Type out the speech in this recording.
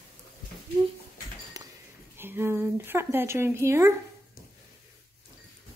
And front bedroom here.